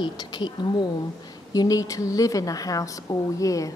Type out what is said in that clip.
To keep them warm. You need to live in a house all year.